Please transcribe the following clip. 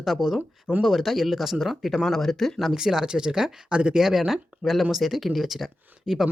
போதும். ரொம்ப வறுத்தா எள்ளு கசந்துரும். திட்டமான வறுத்து நான் மிக்சியில் அரைச்சி வச்சுருக்கேன். அதுக்கு தேவையான வெல்லமும் சேர்த்து கிண்டி வச்சுட்டேன். இப்போ.